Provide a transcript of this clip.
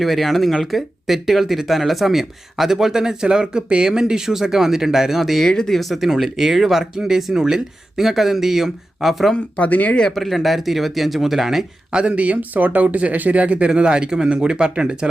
വരെയാണ് നിങ്ങൾക്ക് തെറ്റുകൾ തിരുത്താനുള്ള സമയം. അതുപോലെ തന്നെ ചിലവർക്ക് പേയ്മെൻറ്റ് ഇഷ്യൂസൊക്കെ വന്നിട്ടുണ്ടായിരുന്നു. അത് 7 ദിവസത്തിനുള്ളിൽ, 7 വർക്കിംഗ് ഡേയ്സിനുള്ളിൽ നിങ്ങൾക്കത് എന്ത് ചെയ്യും, ഫ്രം 17 ഏപ്രിൽ 2025 മുതലാണ് അതെന്ത് ചെയ്യും, സോർട്ട് ഔട്ട് ശരിയാക്കി തരുന്നതായിരിക്കും എന്നും കൂടി പറഞ്ഞിട്ടുണ്ട്.